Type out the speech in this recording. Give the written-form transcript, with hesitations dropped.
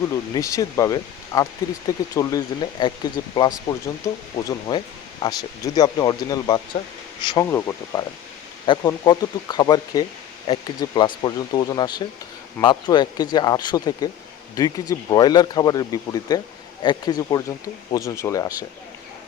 নিশ্চিতভাবে 38 থেকে 40 দিনে 1 কেজি প্লাস পর্যন্ত ওজন হয়ে আসে, যদি আপনি অরিজিনাল বাচ্চা সংগ্রহ করতে পারেন। এখন কতটুকু খাবার খেয়ে 1 কেজি প্লাস পর্যন্ত ওজন আসে? মাত্র 1 কেজি 800 থেকে 2 কেজি ব্রয়লার খাবারের বিপরীতে 1 কেজি পর্যন্ত ওজন চলে আসে।